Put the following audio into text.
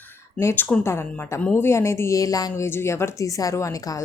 నేర్చుకుంటారనమాట. Movie అనేది ఏ language, ఎవరు తీశారు అని కాదు.